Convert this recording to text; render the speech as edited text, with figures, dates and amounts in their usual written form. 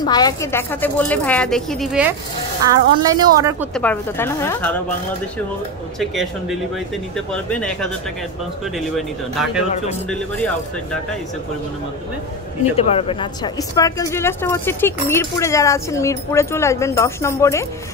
ভাইয়াকে দেখাতে বললে ভাইয়া দেখিয়ে দিবে, আর অনলাইনেও অর্ডার করতে পারবে তো, তাই না ভাইয়া? সারা বাংলাদেশে হচ্ছে ক্যাশ অন ডেলিভারিতে নিতে পারবেন, 1000 টাকা অ্যাডভান্স করে ডেলিভারি নিতে পারবেন। ঢাকায় হচ্ছে home delivery, outside Dhaka এসে পরিবহনের মাধ্যমে নিতে পারবেন। আচ্ছা, স্পার্কেল জুয়েলার্সটা হচ্ছে ঠিক মিরপুরে, যারা আছেন মিরপুরে চলে আসবেন 10 নম্বরে।